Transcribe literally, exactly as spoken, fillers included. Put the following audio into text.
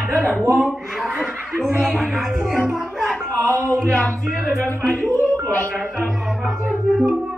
Ada dah dua. Lu mana aja ya? Oh, udah dengan payu, keluar kata mama.